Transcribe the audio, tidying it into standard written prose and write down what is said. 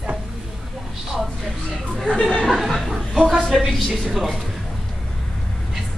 Za dużo klaszcze. Odczep się. Pokaż lepiej dzisiejszy horoskop.